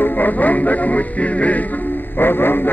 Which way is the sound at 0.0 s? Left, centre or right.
Left.